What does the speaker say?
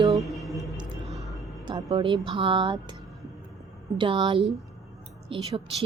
তারপরে ভাত, ডাল এসব।